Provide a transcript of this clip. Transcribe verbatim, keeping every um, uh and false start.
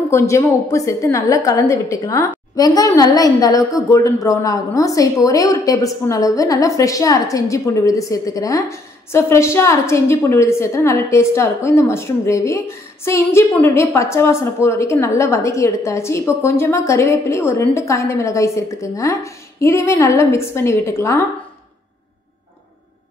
கொஞ்சமாக உப்பு சேர்த்து நல்லா கலந்து விட்டுக்கலாம். வெங்காயம் நல்லா இந்த அளவுக்கு கோல்டன் ப்ரௌன் ஆகணும். ஸோ இப்போ ஒரே ஒரு டேபிள் ஸ்பூன் அளவு நல்லா ஃப்ரெஷ்ஷாக அரைச்ச இஞ்சி பூண்டு விழுது சேர்த்துக்கிறேன். ஸோ ஃப்ரெஷ்ஷாக அரைச்ச இஞ்சி பூண்டு விழுது சேர்த்தா நல்லா டேஸ்ட்டாக இருக்கும் இந்த mushroom gravy. So இஞ்சி பூண்டுடைய பச்சை வாசனை போகிற வரைக்கும் நல்லா வதக்கி எடுத்தாச்சு. இப்போ கொஞ்சமாக கருவேப்பிலை ஒரு ரெண்டு காய்ந்த மிளகாய் சேர்த்துக்குங்க. இதுவுமே நல்லா மிக்ஸ் பண்ணி விட்டுக்கலாம்.